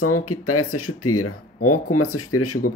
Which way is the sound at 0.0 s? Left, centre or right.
Left.